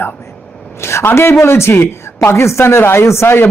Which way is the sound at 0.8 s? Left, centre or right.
Left.